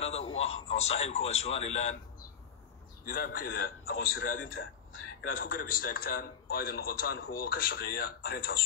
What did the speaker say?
U ah ama saaxiibka waa Somaliland nidaamkeeda aqoonsi raadinta inaad ku garab istaagtaan oo aydin noqotaan kuwo ka shaqeeya arrintaas.